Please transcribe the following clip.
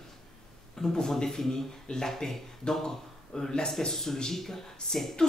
Nous pouvons définir la paix. Donc, l'aspect sociologique, c'est tout.